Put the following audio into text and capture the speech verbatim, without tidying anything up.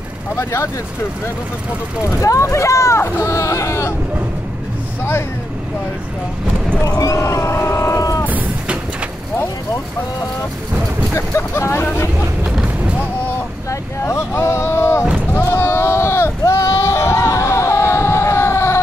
Aber die hat jetzt TÜV, ne? Nur fürs Protokoll. Ich glaube ja! Scheibenmeister. Oh, oh, oh. Leider nicht. Oh, oh. Gleich erst. Oh, oh. Oh, oh.